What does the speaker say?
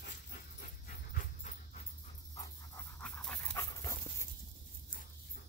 (no speech)